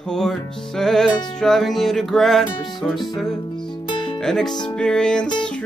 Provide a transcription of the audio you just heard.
Horses driving you to grand resources and experience.